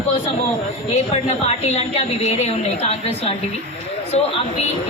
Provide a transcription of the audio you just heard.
కోసము ఏర్పడిన పార్టీలు అంటే అవి వేరే ఉన్నాయి, కాంగ్రెస్ లాంటివి. సో అవి.